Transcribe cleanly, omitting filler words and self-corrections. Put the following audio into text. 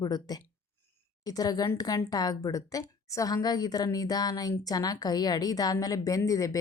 ಬಿಡುತ್ತೆ, ಈ ಥರ ಗಂಟು ಗಂಟು ಆಗಿಬಿಡುತ್ತೆ. ಸೊ ಹಾಗಾಗಿ ಈ ಥರ ನಿಧಾನ ಹಿಂಗೆ ಚೆನ್ನಾಗಿ ಕೈಯಾಡಿ. ಇದಾದಮೇಲೆ ಬೆಂದಿದೆ.